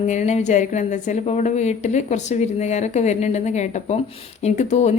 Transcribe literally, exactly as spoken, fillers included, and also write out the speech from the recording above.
അങ്ങനെയാണ് വിചാരിക്കണം. എന്താ വെച്ചാൽ ഇപ്പോൾ ഇവിടെ വീട്ടിൽ കുറച്ച് വിരുന്നുകാരൊക്കെ വരുന്നുണ്ടെന്ന് കേട്ടപ്പോൾ എനിക്ക് തോന്നി.